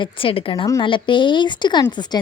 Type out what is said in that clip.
അരച്ചെടുക്കണം. നല്ല പേസ്റ്റ്.